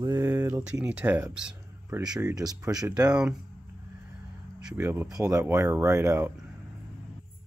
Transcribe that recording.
Little teeny tabs. Pretty sure you just push it down. Should be able to pull that wire right out.